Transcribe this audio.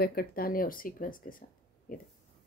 कटदाने और सीक्वेंस के साथ। ये।